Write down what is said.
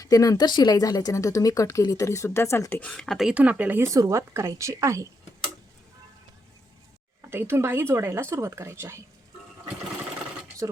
ते नंतर शिलाई झाल्याच्या नंतर तुम्ही कट केली तरीसुद्धा चालते. आता इथून आपल्याला ही सुरुवात करायची आहे. आता इथून बाही जोडायला सुरुवात करायची आहे.